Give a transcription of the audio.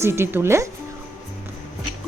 City তুলে।